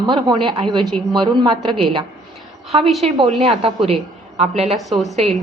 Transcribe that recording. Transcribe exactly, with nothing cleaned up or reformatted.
अमर होण्याऐवजी मरून मात्र गेला. हा विषय बोलणे आता पुरे. आपल्याला सोसेल.